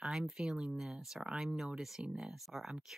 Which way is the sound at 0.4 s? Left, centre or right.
Centre.